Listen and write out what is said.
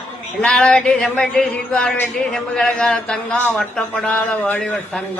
என்னால வெட்டி செம்பட்டி சீர்கார வெட்டி செம்பு கிழக்காத தங்கம், வருத்தப்படாத வாலிபர் சங்கம்.